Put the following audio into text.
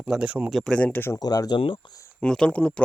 আপনাদের সম্মুখে প্রেজেন্টেশন করার জন্য। নতুন কোনো।